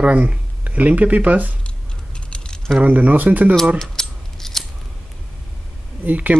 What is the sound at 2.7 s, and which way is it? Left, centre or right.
Speech, right.